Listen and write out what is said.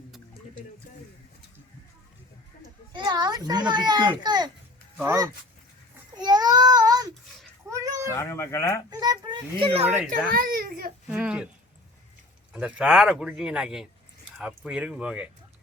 இது அவசரமா இருக்கு. ஏதோ வாங்க மக்களை, இந்த நீங்க கூட இதுதான் மாதிரி இருக்கு. அந்த சாறை குடிச்சிங்கனாக்கி அப்படி இருக்கும் போங்க.